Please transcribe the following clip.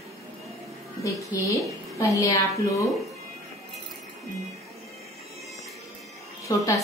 देखिए, पहले आप लोग छोटा।